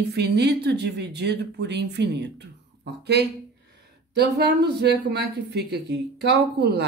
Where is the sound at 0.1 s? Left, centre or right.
Right.